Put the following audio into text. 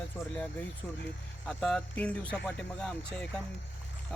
चोरल्या, गाई चोरली. आता 3 दिवसापाठीमागं आमच्या एका